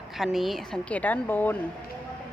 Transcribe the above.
คันนี้สังเกตด้านบน